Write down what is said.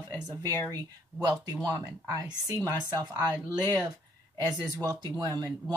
As a very wealthy woman. I see myself, I live as this wealthy woman.